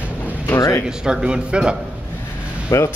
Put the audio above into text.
All right. So you can start doing fit up. Well,